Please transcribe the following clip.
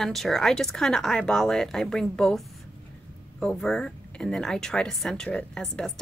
Center. I just kind of eyeball it. I bring both over and then I try to center it as best